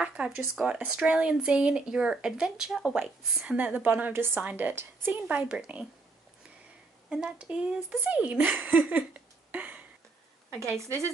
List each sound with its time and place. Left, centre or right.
0.0 s speech: centre
3.5 s a woman's voice: right
7.1 s a woman's voice: centre
9.5 s a sound: right